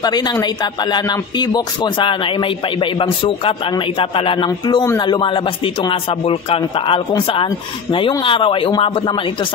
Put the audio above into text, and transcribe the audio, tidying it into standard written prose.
Pa rin ang naitatala ng PHIVOLCS kung saan ay may paiba-ibang sukat ang naitatala ng plume na lumalabas dito nga sa Bulkang Taal, kung saan ngayong araw ay umabot naman ito sa